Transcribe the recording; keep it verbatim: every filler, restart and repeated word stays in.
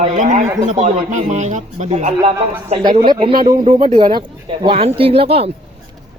แล้วมันมีคุณประโยชน์มากมายครับมะเดื่อ แต่ดูเล็บผมนะดูดูมะเดื่อนะ หวานจริงแล้วก็